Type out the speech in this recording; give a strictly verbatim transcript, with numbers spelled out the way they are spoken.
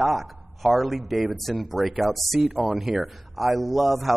Harley Davidson breakout seat on here. I love how